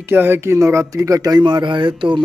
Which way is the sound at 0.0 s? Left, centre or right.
Right.